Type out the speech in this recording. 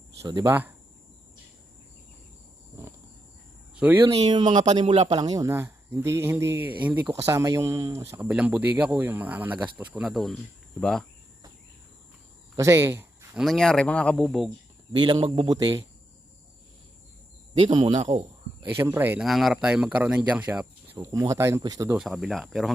So, di ba? So, yun yung mga panimula pa lang yun, ha. Hindi ko kasama yung sa kabilang bodega ko, yung mga nagastos ko na doon, di ba? Kasi ang nangyari, mga kabubog, bilang magbubuti, dito muna ako. Eh syempre, nangangarap tayo magkaroon ng junk shop. So kumuha tayo ng pwesto doon sa kabila. Pero